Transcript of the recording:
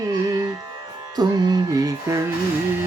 തുമ്പികൾ.